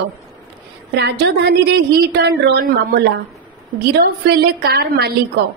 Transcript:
ରାଜଧାନୀରେ hit and run ମାମଲା, ଗିରଫ ହେଲେ କାର ମାଲିକ।